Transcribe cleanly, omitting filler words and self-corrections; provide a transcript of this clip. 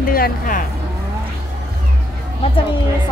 เดือนค่ะ มันจะมี